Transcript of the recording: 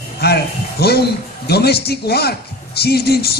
Her home domestic work, she is doing.